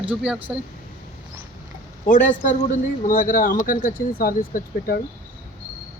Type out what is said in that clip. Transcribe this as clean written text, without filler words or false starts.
చూపి ఒకసారి. Ford Aspire కూడా ఉంది మన దగ్గర, అమ్మకానికి వచ్చింది, సార్ తీసుకొచ్చి పెట్టాడు.